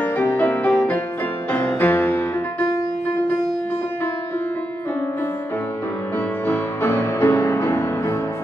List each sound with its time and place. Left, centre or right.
0.0 s music: left
6.4 s music: left